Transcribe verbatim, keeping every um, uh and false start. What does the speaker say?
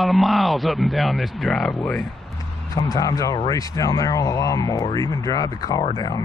Of miles up and down this driveway. Sometimes I'll race down there on the lawnmower, even drive the car down.